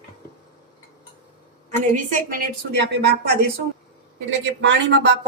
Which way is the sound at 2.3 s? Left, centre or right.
Right.